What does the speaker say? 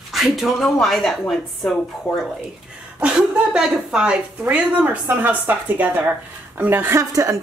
I don't know why that went so poorly. That bag of 5, 3 of them are somehow stuck together. I'm gonna have to